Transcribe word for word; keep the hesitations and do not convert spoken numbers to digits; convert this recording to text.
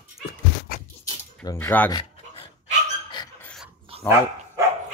Rần rần. Nói.